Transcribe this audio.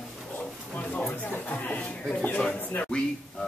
Thank you. We.